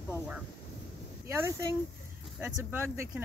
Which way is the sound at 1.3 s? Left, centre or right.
Centre.